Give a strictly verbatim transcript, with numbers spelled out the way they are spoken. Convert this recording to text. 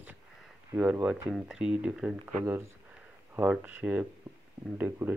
You are watching three different colors heart shape decoration.